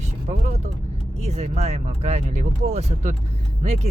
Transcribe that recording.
Повороту і займаємо крайню ліву полосу. Тут, ну, якісь.